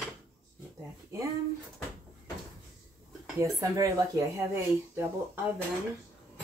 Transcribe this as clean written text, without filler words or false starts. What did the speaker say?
Get back in. Yes, I'm very lucky. I have a double oven.